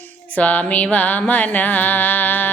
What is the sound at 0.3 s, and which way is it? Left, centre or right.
Music, left.